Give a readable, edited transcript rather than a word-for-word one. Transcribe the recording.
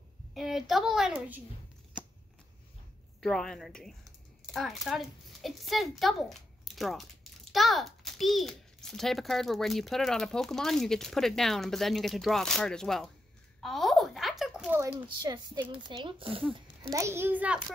And a double energy. Draw energy. Oh, I thought it said double. Draw. Duh. D. It's the type of card where when you put it on a Pokemon, you get to put it down, but then you get to draw a card as well. Oh, that's a cool, interesting thing. I might use that for